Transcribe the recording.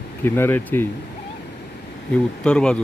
किनाऱ्याची ही उत्तर बाजू.